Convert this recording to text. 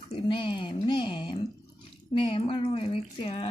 คือแหนมแหนม แหนมอร่อยเลยจ้า